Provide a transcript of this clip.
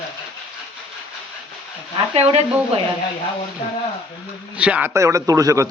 आता एवढ्यात बघू काय. शे, आता एवढ्यात तोडू शकत.